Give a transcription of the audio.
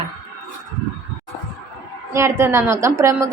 ഇനി അടുത്തത് എന്താ നോക്കാം. പ്രമുഖ.